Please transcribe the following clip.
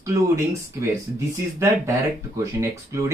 Excluding squares. This is the direct question, excluding.